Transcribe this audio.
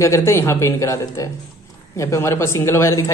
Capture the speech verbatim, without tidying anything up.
क्या करते हैं, यहाँ पे इन करा देते हैं। यहाँ पे हमारे पास सिंगल वायर दिखाई।